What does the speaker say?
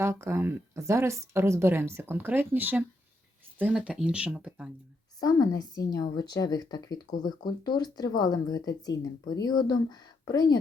Так, зараз розберемося конкретніше з цими та іншими питаннями. Саме насіння овочевих та квіткових культур з тривалим вегетаційним періодом прийнято.